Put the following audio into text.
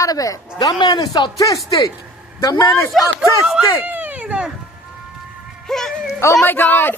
Out of it. That man is autistic. The man is autistic. Oh my God.